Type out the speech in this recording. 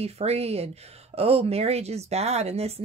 Free and oh, marriage is bad and this and